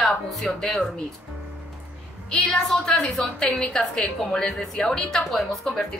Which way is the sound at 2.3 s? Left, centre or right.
Centre.